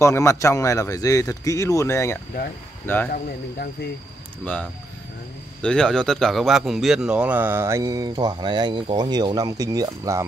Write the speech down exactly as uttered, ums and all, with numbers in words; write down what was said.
Còn cái mặt trong này là phải dê thật kỹ luôn đấy anh ạ. Đấy. Đấy. Trong này mình đang dê. Vâng. Đấy. Giới thiệu cho tất cả các bác cùng biết đó là anh Thỏa này, anh có nhiều năm kinh nghiệm làm.